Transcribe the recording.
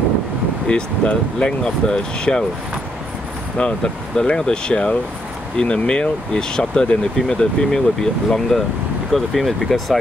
Is the length of the shell. Now the length of the shell in the male is shorter than the female. The female will be longer because the female is bigger size.